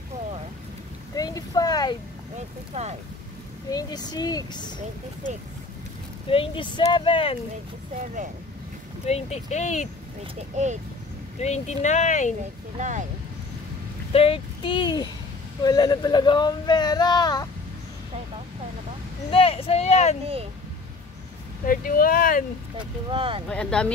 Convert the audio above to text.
4, 25, 25, 26, 26, 27, 27, 28, 28, 29, 29, 30. Wala na talaga akong pera. Sa'yo to? Sa'yo na to? Hindi, sa'yo yan. 30, 31. 31. Ay, ang dami.